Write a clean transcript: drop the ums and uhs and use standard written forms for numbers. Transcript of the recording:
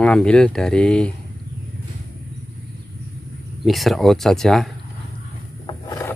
Mengambil dari mixer out saja.